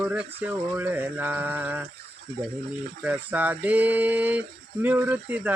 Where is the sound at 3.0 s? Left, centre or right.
Centre.